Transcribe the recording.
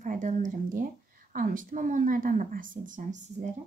Faydalanırım diye almıştım ama onlardan da bahsedeceğim sizlere.